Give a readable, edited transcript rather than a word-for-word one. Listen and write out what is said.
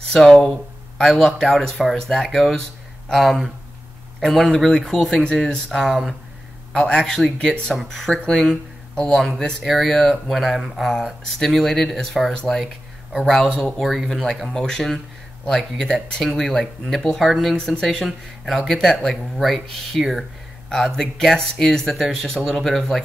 So I lucked out as far as that goes. And one of the really cool things is I'll actually get some prickling along this area when I'm stimulated, as far as like arousal or even like emotion. Like you get that tingly like nipple hardening sensation, and I'll get that like right here. The guess is that there's just a little bit of like